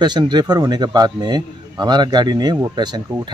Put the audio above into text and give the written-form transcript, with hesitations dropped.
Patient refer होने के बाद में हमारा गाड़ी ने वो पेशेंट को उठा।